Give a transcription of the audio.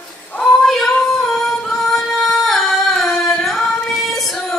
Oyo kola.